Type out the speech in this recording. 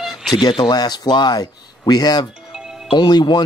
to get the last fly. We have only one.